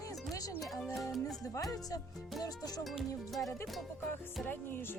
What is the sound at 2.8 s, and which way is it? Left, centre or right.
Speech, centre.